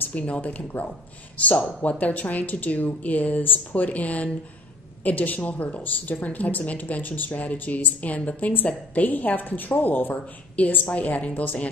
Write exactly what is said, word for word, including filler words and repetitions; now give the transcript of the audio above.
We know they can grow. So what they're trying to do is put in additional hurdles, different types of intervention strategies, and the things that they have control over is by adding those.